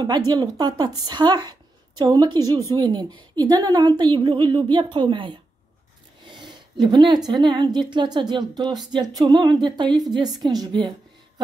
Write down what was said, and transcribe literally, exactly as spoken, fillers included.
أربعة ديال البطاطات صحاح حتى هما كيجيو زوينين. إذا أنا غنطيب له غير اللوبيا، بقاو معايا البنات. هنا عندي ثلاثة ديال الضروس ديال الثومه وعندي طريف ديال السكنجبير.